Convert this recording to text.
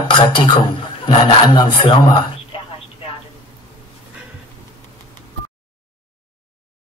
Praktikum in einer anderen Firma.